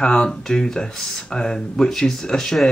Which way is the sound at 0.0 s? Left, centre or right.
Centre.